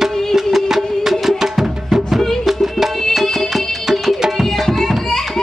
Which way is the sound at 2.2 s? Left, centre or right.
Centre.